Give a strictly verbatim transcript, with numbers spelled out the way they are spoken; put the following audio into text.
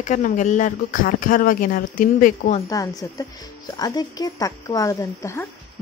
ಯಾಕಂದ್ರೆ ನಮಗೆಲ್ಲರಿಗೂ ಖಾರ ಖಾರವಾಗಿ ಏನಾದ್ರು ತಿನ್ನಬೇಕು ಅಂತ ಅನಿಸುತ್ತೆ. ಸೊ ಅದಕ್ಕೆ ತಕ್ಕವಾದಂತಹ.